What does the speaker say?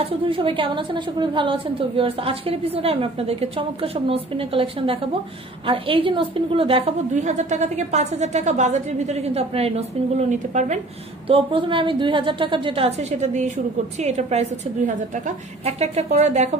চৌধুরী, সবাই কেমন আছেন? আশা করি ভালো আছেন। তো ভিউয়ার্স, আজকের এপিসোডে আমি আপনাদেরকে চমৎকার সব নোজপিনের কালেকশন দেখাবো। আর এই যে নোজপিনগুলো দেখাবো 2000 টাকা থেকে 5000 টাকা বাজেটের ভিতরে কিন্তু আপনারা এই নোজপিনগুলো নিতে পারবেন। তো প্রথমে আমি 2000 টাকার যেটা আছে সেটা দিয়ে শুরু করছি। এটা প্রাইস হচ্ছে 2000 টাকা। একটা একটা করে দেখাবো।